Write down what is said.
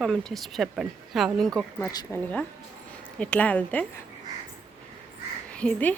Comment చేసి చెప్పండి. అవును, ఇంకొకటి మర్చిపోయానుగా. ఇట్లా వెళ్తే ఇది.